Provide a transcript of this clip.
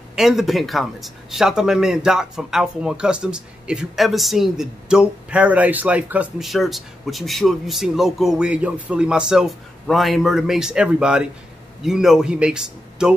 And the pinned comments. Shout out to my man Doc from Alpha One Customs. If you've ever seen the dope Paradise Life custom shirts, which I'm sure you've seen Loco wear, Young Philly, myself, Ryan, Murder Mace, everybody, you know he makes dope.